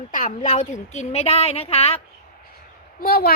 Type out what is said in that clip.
ต่ำๆเราถึงกินไม่ได้นะคะ เมื่อวาน